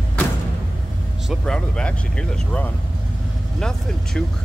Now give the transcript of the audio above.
Slip around to the back so you can hear this run. Nothing too